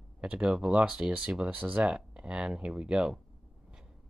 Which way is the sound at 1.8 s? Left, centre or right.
Centre.